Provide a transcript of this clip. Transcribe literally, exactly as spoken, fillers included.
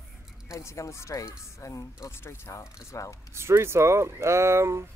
Painting on the streets and or street art as well. Street art, um,